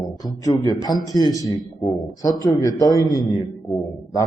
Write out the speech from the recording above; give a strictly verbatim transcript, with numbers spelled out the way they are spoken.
북쪽에 판티엣이 있고 서쪽에 떠이닌이 있고 남